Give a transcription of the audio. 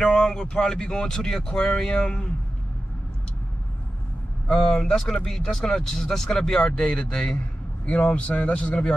Later on, we'll probably be going to the aquarium. That's gonna be our day today. You know what I'm saying? That's just gonna be our